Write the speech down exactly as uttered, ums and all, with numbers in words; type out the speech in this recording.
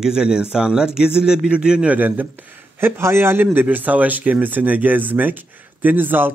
Güzel insanlar, gezilebildiğini öğrendim. Hep hayalim de bir savaş gemisini gezmek, denizaltı.